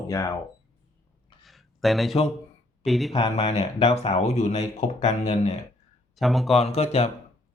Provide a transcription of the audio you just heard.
ยาว แต่ในช่วงปีที่ผ่านมาเนี่ยดาวเสาร์อยู่ในภพการเงินเนี่ย ชาวมังกรก็จะ